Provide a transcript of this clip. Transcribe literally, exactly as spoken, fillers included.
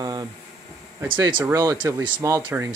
Um, I'd say it's a relatively small turning.